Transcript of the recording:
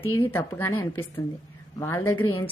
ప్రతిదీ తప్పుగానే అనిపిస్తుంది. వాళ్ళ దగ్గర ఏం